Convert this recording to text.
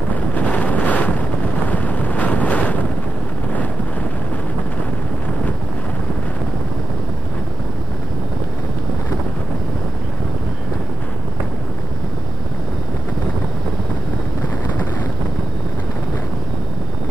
(no speech)